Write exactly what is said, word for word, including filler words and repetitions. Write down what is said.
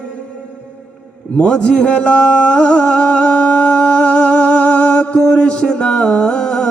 মাঝি হেলা করিস না।